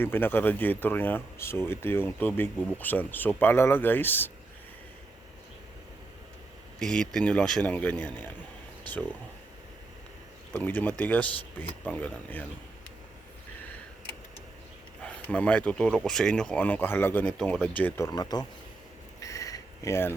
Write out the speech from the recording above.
Yung pinaka-radiator niya. So ito yung tubig bubuksan. So paalala guys, pihitin nyo lang siya ng ganyan yan. So pag medyo matigas, pihit pang ganun. Yan. Mamaya ituturo ko sa inyo kung anong kahalaga nitong radiator na to. Yan.